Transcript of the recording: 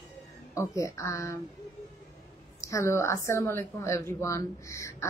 ওকে, hello, আসসালামু আলাইকুম everyone.